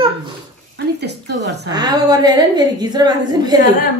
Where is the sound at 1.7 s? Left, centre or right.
Centre.